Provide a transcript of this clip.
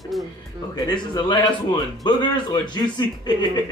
Okay, this is the last one. Boogers or Juicy Pear?